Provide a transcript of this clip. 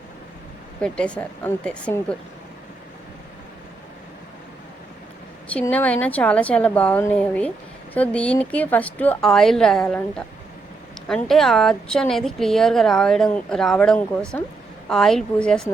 పెట్టేశారు, అంతే సింపుల్. చిన్నవైనా చాలా చాలా బాగున్నాయి అవి. సో దీనికి ఫస్ట్ ఆయిల్ రాయాలంట, అంటే ఆ అచ్చు అనేది క్లియర్గా రావడం కోసం ఆయిల్ పూసేస్తున్నారు.